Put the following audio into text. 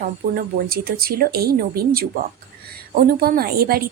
সম্পূর্ণ বঞ্চিত ছিল এই নবীন যুবক। অনুপমা এ বাড়ি।